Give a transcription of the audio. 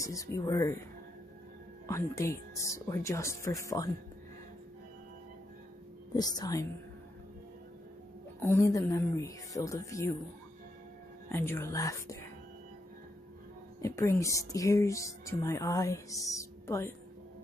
We were on dates or just for fun. This time, only the memory filled of you and your laughter. It brings tears to my eyes, but